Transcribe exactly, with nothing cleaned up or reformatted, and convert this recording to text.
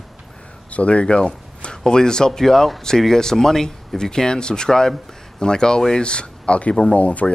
So there you go. Hopefully this helped you out, save you guys some money. If you can, subscribe. And like always, I'll keep them rolling for you.